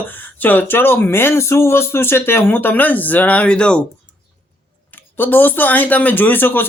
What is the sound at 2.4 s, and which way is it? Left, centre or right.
Speech, left.